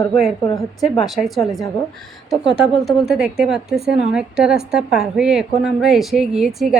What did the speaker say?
করবো, এরপরে হচ্ছে বাসায় চলে যাব। তো কথা বলতে বলতে দেখতে পাচ্তেছেন অনেকটা রাস্তা পার হয়ে এখন আমরা এসে গিয়েছি।